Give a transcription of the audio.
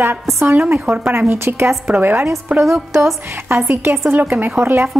Son lo mejor para mí, chicas. Probé varios productos, así que esto es lo que mejor le ha funcionado.